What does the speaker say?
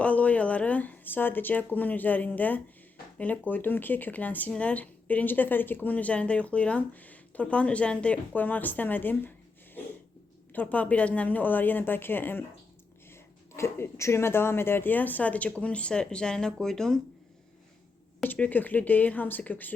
Aloyaları sadəcə qumun üzərində belə qoydum ki, köklənsinlər. Birinci dəfədir ki, qumun üzərində yoxlayıram. Torpağın üzərində qoymaq istəmədim. Torpaq biraz nəmli olar, yenə bəlkə çürümə davam edər deyə sadəcə qumun üzərinə qoydum. Heç biri köklü deyil, hamısı köksüzdür.